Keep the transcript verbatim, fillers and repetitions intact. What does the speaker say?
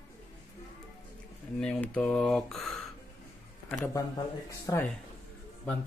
Ini untuk ada bantal ekstra ya. Bantal.